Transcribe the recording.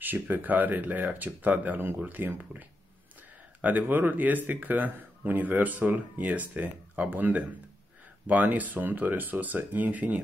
Și pe care le-ai acceptat de-a lungul timpului. Adevărul este că universul este abundent. Banii sunt o resursă infinită.